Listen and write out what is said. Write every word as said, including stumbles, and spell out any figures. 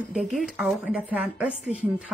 Der gilt auch in der fernöstlichen